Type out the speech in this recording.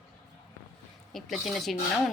ఇట్లా చిన్న చిన్న.